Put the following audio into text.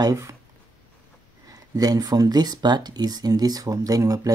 Then from this part is in this form, then we apply.